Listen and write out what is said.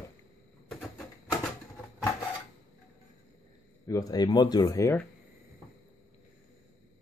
We got a module here.